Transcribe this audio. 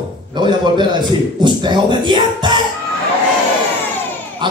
Le voy a volver a decir, usted es obediente.